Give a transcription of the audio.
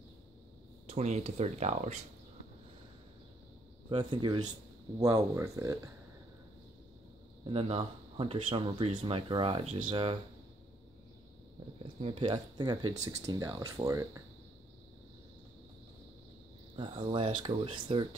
$28 to $30. But I think it was well worth it. And then the Hunter Summer Breeze in my garage is I think I paid $16 for it. Alaska was 13.